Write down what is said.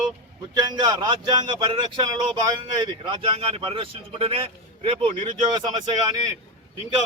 ముఖ్యంగా రాజ్యాంగ పరిరక్షణలో భాగంగా ఇది రాజ్యాంగాన్ని పరిరక్షించుకుంటేనే రేపు నిరుద్యోగ సమస్య కానీ ఇంకా.